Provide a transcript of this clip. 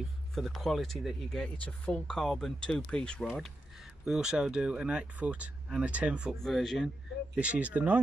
For the quality that you get, it's a full carbon two-piece rod. We also do an 8-foot and a 10-foot version. This is the 9.